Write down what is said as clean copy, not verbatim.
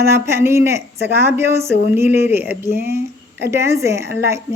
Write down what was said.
သာဖတ်နည်းနဲ့စကားပြောဆိုနည်းလေးတွေအပြင်အတန်းစဉ်အလိုက်။